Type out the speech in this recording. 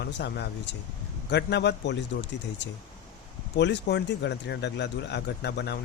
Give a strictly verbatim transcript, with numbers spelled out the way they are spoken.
સામે આવ્યું છે. ઘટના બાદ પોલીસ દોડતી થઈ છે. પોલીસ પોઈન્ટથી ગણતરીના ડગલા દૂર આ ઘટના બનાવને.